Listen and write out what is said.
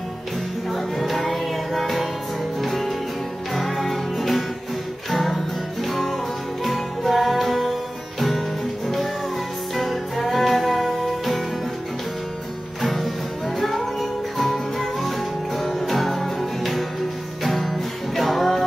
ก่อนอะไรอะไรจะเปลี่ยนแปลง คำพูดรักเรา ว่าแสดง ว่าเรายังคงรักกันเราอยู่ ก่อน